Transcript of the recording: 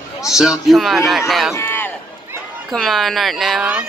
South Come on, Artnell. Come on, Artnell.